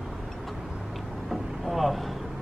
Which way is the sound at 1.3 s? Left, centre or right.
Centre.